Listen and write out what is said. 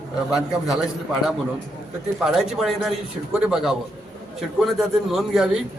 बांधकाम झालं असेल पाडा म्हणून, तर ते पाडायची पाडा येणारी सिडकोने बघावं, सिडकोने त्याची नोंद घ्यावी.